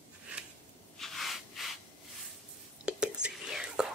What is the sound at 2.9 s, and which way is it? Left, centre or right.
Whispering, centre.